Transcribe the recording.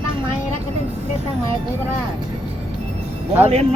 ตั้งไม้แล้วก็เล่นตั้งไม้ตีปะล่ะ บ่เล่น.